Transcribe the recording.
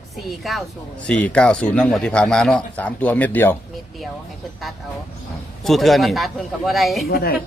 490 490นั่งวดที่ผ่านมาเนาะสามตัวเม็ดเดียว เม็ดเดียวให้เพิ่นตัดเอา สู้เทื่อนี่ ตัดเพิ่นก็บ่ได้ บ่ได้